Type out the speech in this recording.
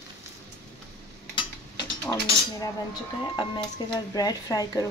Omelette मेरा बन चुका है। अब मैं इसके साथ ब्रेड फ्राई करूँगी।